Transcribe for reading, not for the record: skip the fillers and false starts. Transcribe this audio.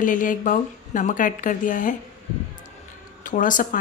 ले लिया एक बाउल, नमक ऐड कर दिया है, थोड़ा सा पानी।